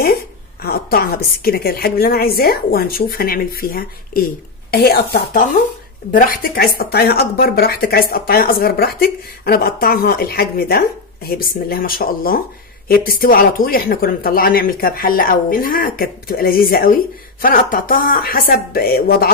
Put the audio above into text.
هقطعها بالسكينة كده الحجم اللي أنا عايزاه، وهنشوف هنعمل فيها إيه. اهي قطعتها براحتك، عايز تقطعيها أكبر براحتك، عايز تقطعيها أصغر براحتك. أنا بقطعها الحجم ده اهي، بسم الله ما شاء الله. هي بتستوي على طول، إحنا كنا بنطلعها نعمل كاب حله أو منها، كانت بتبقى لذيذة قوي. فأنا قطعتها حسب وضعها.